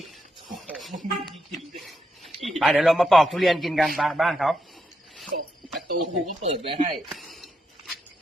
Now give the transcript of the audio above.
ไปเดี๋ยวเรามาปอกทุเรียนกินกันไปบ้านเขา ประตูกูก็เปิดไว้ให้